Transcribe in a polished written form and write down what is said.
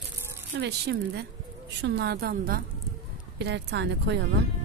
Evet, şimdi şunlardan da birer tane koyalım.